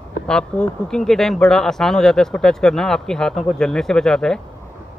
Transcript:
आपको कुकिंग के टाइम बड़ा आसान हो जाता है इसको टच करना, आपके हाथों को जलने से बचाता है।